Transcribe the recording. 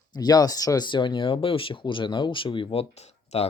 Я щось сьогодні робив, ще хуже нарушив, і от так.